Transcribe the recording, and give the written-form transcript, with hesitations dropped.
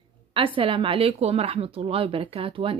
Asalaamu calaykum waraxmatullaahi wabarakaatu. Waan.